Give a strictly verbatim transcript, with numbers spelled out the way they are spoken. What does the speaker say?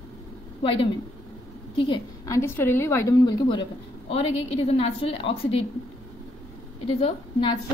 vitamin, ठीक है, anti sterility vitamin बोल के बोल रहे हैं। और एक it is a natural oxidate it is a natural.